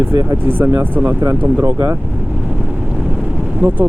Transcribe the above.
Wyjechać gdzieś za miasto na krętą drogę, no to.